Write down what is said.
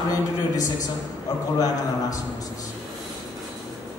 Anterior resection or coloanal anastomosis.